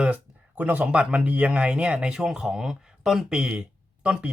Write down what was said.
คุณสมบัติมันดียังไงเนี่ยในช่วงของต้นปี